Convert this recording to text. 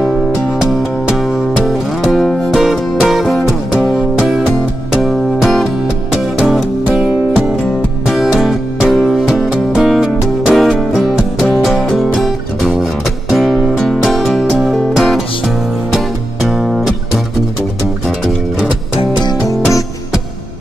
(no speech)